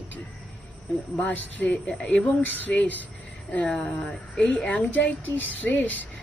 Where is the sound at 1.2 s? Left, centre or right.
Left.